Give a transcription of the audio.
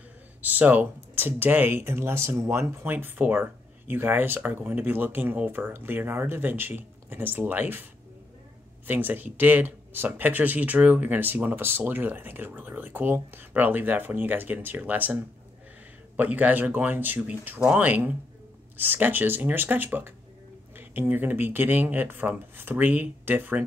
So today in lesson 1.4, you guys are going to be looking over Leonardo da Vinci and his life, things that he did, some pictures he drew. You're going to see one of a soldier that I think is really, really cool, but I'll leave that for when you guys get into your lesson. But you guys are going to be drawing sketches in your sketchbook, and you're going to be getting it from three different